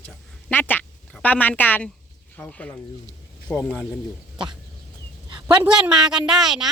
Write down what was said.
น่าจะประมาณการ เขากำลังฟอร์มงานกันอยู่ เพื่อนๆมากันได้นะ